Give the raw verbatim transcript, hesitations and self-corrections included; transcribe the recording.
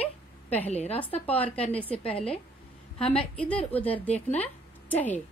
पहले, रास्ता पार करने से पहले हमें इधर उधर देखना चाहिए।